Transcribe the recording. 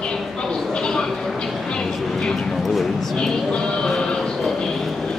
There's the original Willies.